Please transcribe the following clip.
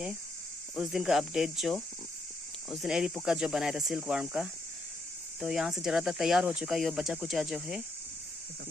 उस दिन का अपडेट जो उस दिन एरी पुक्का जो बनाया था सिल्क वर्म का, तो यहाँ से ज़्यादातर तैयार हो चुका है। ये बचा कुचा जो है।